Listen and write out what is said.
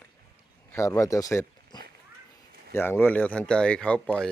คาดว่าจะเสร็จ อย่างรวดเร็วทันใจเขาปล่อย